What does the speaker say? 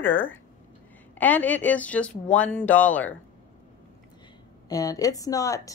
And it is just $1. And it's not